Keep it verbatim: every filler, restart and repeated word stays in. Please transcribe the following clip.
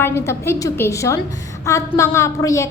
Department of Education at mga proyekto.